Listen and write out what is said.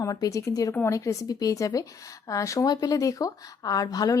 আমার পেজে কিন্তু এরকম অনেক রেসিপি পেয়ে যাবে, সময় পেলে দেখো। আর ভালো।